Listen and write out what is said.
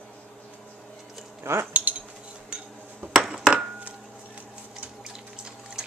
You want?